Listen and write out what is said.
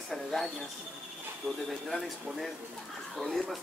Aledañas, donde vendrán a exponer sus problemas.